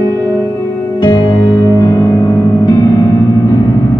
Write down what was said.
(no speech)